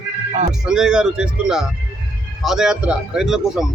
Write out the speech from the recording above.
సంజయ్ గారు చేస్తున్న పాదయాత్ర రైతుల కోసం.